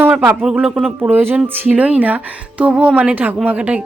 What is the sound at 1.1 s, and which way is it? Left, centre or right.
Speech, right.